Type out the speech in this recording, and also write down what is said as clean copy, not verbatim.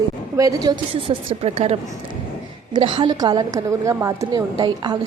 వేద జ్యోతిష శాస్త్ర ప్రకారం గ్రహాలు కాలానికి అనుగుణంగా మారుతూనే ఉంటాయి. ఆగస్టు.